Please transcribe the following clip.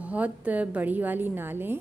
बहुत बड़ी वाली ना लें।